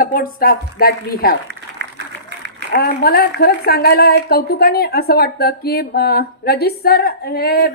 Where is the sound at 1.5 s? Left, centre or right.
Right.